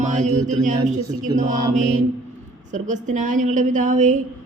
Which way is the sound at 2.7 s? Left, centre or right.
Right.